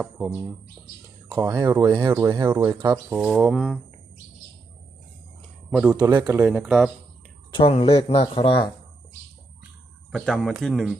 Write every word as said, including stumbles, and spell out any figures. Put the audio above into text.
ผม ขอให้รวยให้รวยให้รวยครับผม มาดูตัวเลขกันเลยนะครับ ช่องเลขนาคราช ประจำวันที่ หนึ่ง